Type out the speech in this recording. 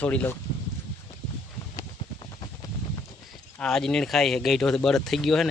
છોડી લઉં. આજ નીણ ખાય છે, ગઈઢો બળદ થઈ ગયો છે ને.